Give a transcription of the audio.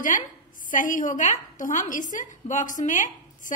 सही होगा। तो हम इस बॉक्स में।